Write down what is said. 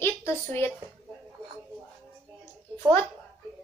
Eat too sweet food.